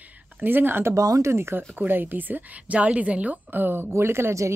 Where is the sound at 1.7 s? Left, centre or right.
Right.